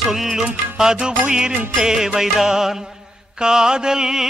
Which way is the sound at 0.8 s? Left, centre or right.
Right.